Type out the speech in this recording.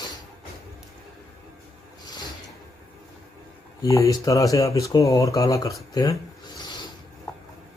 ये इस तरह से आप इसको और काला कर सकते हैं।